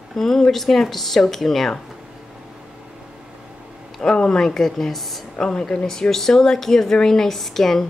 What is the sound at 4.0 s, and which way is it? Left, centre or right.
A woman's voice, centre.